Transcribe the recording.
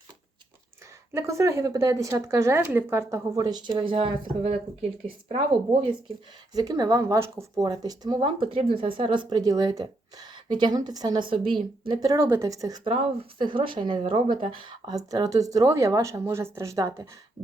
Для козирогів випадає десятка жезлів. Карта говорить, що ви взяли на себе велику кількість справ, обов'язків, з якими вам важко впоратись. Тому вам потрібно це все розподілити. Не тягнути все на собі, не переробите всіх справ, всіх грошей не заробите, а здоров'я ваше може страждати.